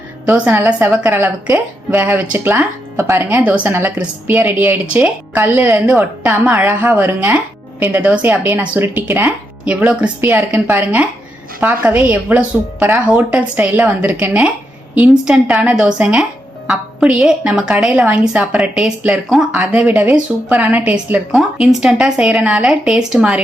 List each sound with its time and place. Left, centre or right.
0.3 s a woman's voice: right
3.2 s a woman's voice: right
3.9 s a woman's voice: centre
10.2 s a woman's voice: right
10.5 s a woman's voice: right
11.9 s a woman's voice: centre
21.3 s a woman's voice: centre